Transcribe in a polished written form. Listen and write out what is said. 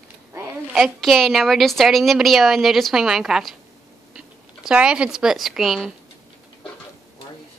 Okay, now we're just starting the video and they're just playing Minecraft. Sorry if it's split screen.